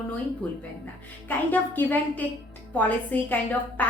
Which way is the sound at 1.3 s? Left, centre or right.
Left.